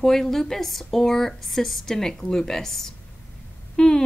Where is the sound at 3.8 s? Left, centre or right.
Centre.